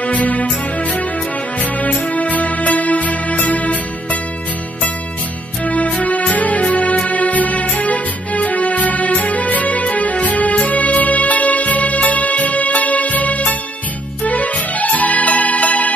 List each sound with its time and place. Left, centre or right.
0.0 s music: left
5.7 s music: left